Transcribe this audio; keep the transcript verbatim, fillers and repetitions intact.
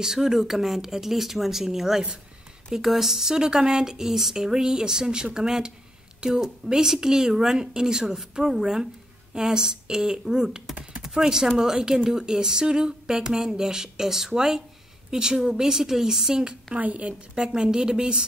Sudo command at least once in your life, because sudo command is a very essential command to basically run any sort of program as a root. For example, I can do a sudo pacman dash S Y, which will basically sync my Pacman database.